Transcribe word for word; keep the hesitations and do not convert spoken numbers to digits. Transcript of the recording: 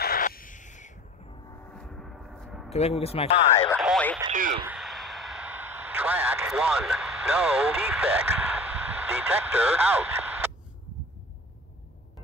Quebec, we get some action. Five point two. Track one. No defects. Detector out.